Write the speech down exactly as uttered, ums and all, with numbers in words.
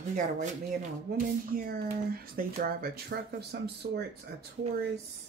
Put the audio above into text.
We got a white man or a woman here. They drive a truck of some sorts, a Taurus.